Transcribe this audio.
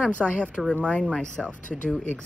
Sometimes I have to remind myself to do